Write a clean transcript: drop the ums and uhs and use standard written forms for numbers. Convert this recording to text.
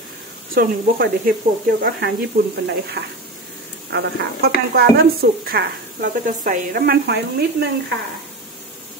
ช่วงนี้บ่ค่อยได้เฮ็ดพวกเกี่ยวกับอาหารญี่ปุ่นปานใดค่ะ เอาละค่ะ พอแตงกวาเริ่มสุกค่ะ เราก็จะใส่น้ำมันหอยลงนิดนึงค่ะ